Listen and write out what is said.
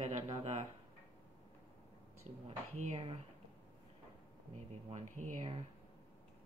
Another, do one here, maybe one here.